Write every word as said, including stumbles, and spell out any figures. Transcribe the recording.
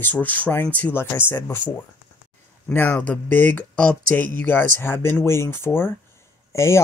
We're trying to, like I said before. Now, the big update you guys have been waiting for, A